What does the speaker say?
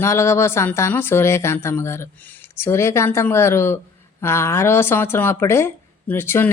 14వ సంతానం సూర్యకాంతమ్మ గారు. సూర్యకాంతమ్మ గారు 6వ సంవత్సరం అప్పుడే నృత్యం.